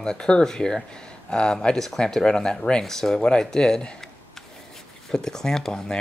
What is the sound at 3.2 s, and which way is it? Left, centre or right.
Speech, left.